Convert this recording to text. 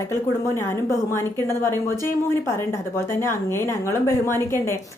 കുടുംബം ഞാനും ബഹുമാനിക്കേണ്ടെന്ന് പറയുമ്പോൾ ജയമോഹിനി പറയണ്ട, അതുപോലെ തന്നെ അങ്ങേ ഞങ്ങളും ബഹുമാനിക്കണ്ടേ.